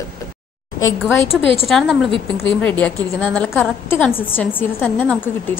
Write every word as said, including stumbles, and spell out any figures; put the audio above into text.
Egg white ഉപയോഗിച്ചിട്ടാണ് നമ്മൾ whipping cream റെഡിയാക്കിയിരിക്കുന്നത്. നല്ല കറക്റ്റ് കൺസിസ്റ്റൻസിയിൽ തന്നെ നമുക്ക് കിട്ടി.